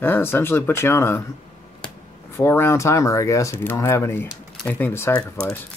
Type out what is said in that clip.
That essentially puts you on a 4-round timer, I guess, if you don't have anything to sacrifice.